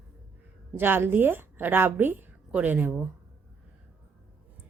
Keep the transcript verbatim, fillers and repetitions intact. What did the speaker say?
জাল দিয়ে রাবড়ি করে নেব।